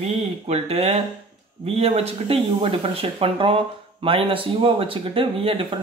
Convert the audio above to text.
V equal to வியை வச்சுக்கிட்டு யூவை differentiate பண்ணுறோம், minus யூவை வச்சுக்கிட்டு வியை.